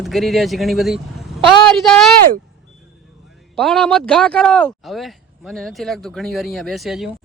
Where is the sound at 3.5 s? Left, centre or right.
Centre.